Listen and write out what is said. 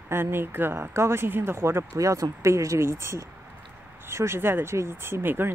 那个高高兴兴的活着，不要总背着这个仪器。说实在的，这个仪器每个人。